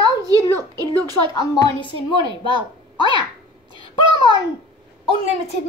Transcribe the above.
Now it looks like I'm minusing money. Well, I am. But I'm on unlimited.